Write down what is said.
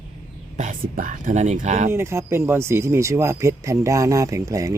80 บาทเท่านั้นเองครับนี่นะครับเป็นบอนสีที่มีชื่อว่าเพชรแพนด้าหน้าแผลงๆ